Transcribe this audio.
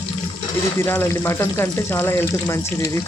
ఇది తినాలండి. మటన్ కంటే చాలా హెల్త్కి మంచిది ఇది.